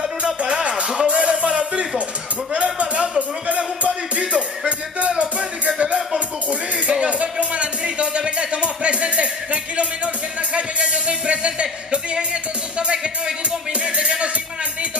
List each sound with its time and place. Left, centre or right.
0.2 s music: right
2.6 s a sound: right
3.2 s music: right